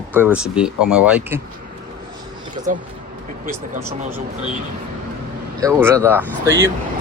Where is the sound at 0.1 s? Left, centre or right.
Centre.